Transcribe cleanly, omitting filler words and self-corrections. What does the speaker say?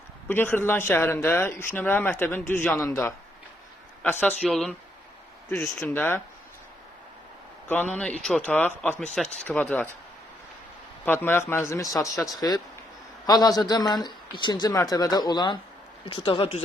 Bu gün Xırdalan şəhərində 3 nömrəli məktəbin düz yanında, əsas yolun düz üstündə qanuni 2 otaq, 68 kvadrat padmayaq mənzilimiz satışa çıxıb. Hal-hazırda mən ikinci mərtəbədə olan 3 otağa düz.